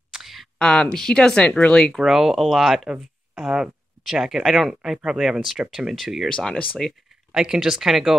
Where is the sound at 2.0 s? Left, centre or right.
Centre.